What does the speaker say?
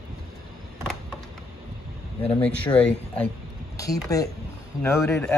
Gotta make sure I keep it noted.